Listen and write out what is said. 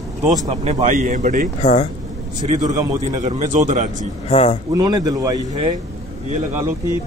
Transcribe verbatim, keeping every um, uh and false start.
दोस्त अपने भाई हैं बड़े, हाँ, श्री दुर्गा मोती नगर में जोधराज जी, हाँ, उन्होंने दिलवाई है। ये लगा लो कि।